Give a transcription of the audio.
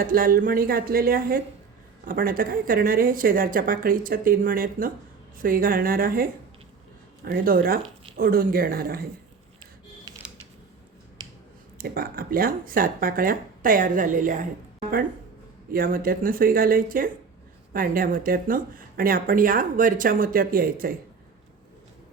लाल मणी घातलेले आहेत. आपण आता काय करणार आहे, शेजारच्या पाकळीच्या 3 मण्यातनं सुई घालणार आहे आणि दोरा ओढून घेणार आहे. हे पहा, आपल्या 7 पाकळ्या तयार झालेल्या आहेत. आपण या मोत्यातनं सुई घालायची आहे, पांढऱ्या मोत्यातनं, आणि आपण या वरच्या मोत्यात यायचं आहे.